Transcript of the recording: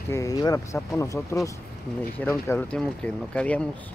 Que iban a pasar por nosotros, me dijeron que al último que no cabíamos.